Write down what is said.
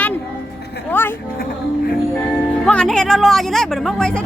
นโอ้ย ว่าอันเห็นรอๆอยู่เลยบ่ได้มาไว้ใส่